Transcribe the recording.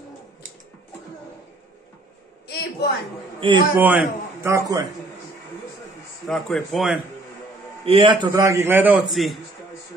I poen. I poen, tako je. Tako je, poen. I eto, dragi gledaoci,